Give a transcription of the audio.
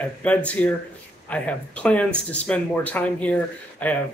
I have beds here. I have plans to spend more time here. I have